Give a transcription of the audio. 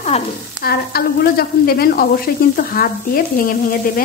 আলু। আর আলুগুলো যখন দেবেন অবশ্যই কিন্তু হাত দিয়ে ভেঙে ভেঙে দেবেন।